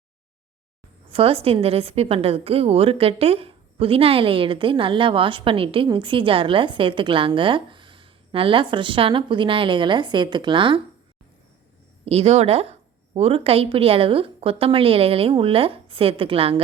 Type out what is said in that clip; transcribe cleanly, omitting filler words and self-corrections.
First இந்த recipe பண்ணுறதுக்கு ஒரு கட்டு புதினா இலையை எடுத்து நல்லா வாஷ் பண்ணிவிட்டு மிக்சி ஜாரில் சேர்த்துக்கலாங்க. நல்லா ஃப்ரெஷ்ஷான புதினா இலைகளை சேர்த்துக்கலாம். இதோட ஒரு கைப்பிடி அளவு கொத்தமல்லி இலைகளையும் உள்ளே சேர்த்துக்கலாங்க.